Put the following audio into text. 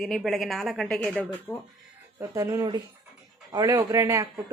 ಬೆಳಗ್ಗೆ 4 ಗಂಟೆಗೆ ಎದ್ದೋಗ್ಬೇಕು. ಸೊ ತನು ನೋಡಿ, ಅವಳೇ ಒಗ್ಗರಣೆ ಹಾಕ್ಬಿಟ್ಟು.